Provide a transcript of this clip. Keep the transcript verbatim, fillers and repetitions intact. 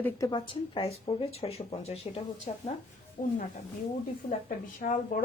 দেখতে পাচ্ছেন, প্রাইস পড়বে ছয়শো পঞ্চাশ। এটা হচ্ছে আপনার ওড়নাটা, বিউটিফুল একটা বিশাল বড়।